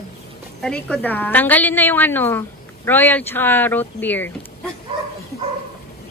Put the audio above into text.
Talikod ah. Tanggalin na yung ano, Royal tsaka root beer.